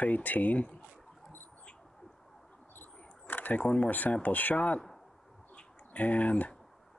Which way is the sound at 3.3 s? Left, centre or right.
Left.